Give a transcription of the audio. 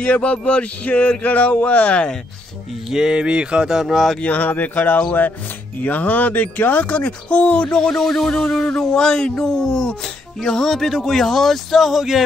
ये बब्बर शेर खड़ा हुआ है, ये भी खतरनाक यहाँ पे खड़ा हुआ है। यहाँ पे क्या करने? ओ no no no no no no, I know, यहाँ पे तो कोई हादसा हो गया है।